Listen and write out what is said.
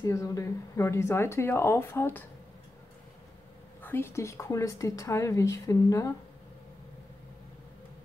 Hier so die Seite hier auf hat. Richtig cooles Detail, wie ich finde.